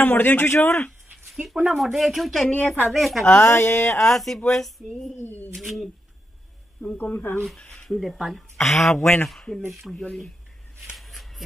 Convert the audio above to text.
¿Mordió un chucho ahora? Sí, una mordida de chucha ni esa vez aquí. Ah, ya, ah, sí, pues. Sí, un de palo. Ah, bueno. Se me puyó.